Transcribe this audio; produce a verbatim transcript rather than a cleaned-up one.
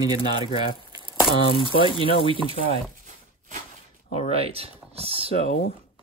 Get an autograph. Um, but, you know, we can try. All right, so.